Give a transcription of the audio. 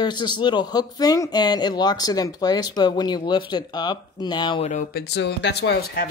There's this little hook thing, and it locks it in place, but when you lift it up, now it opens. So that's why I was having